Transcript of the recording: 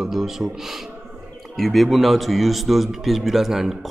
Of those. So you'll be able now to use those page builders and.